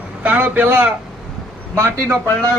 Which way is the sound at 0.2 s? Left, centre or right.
Right.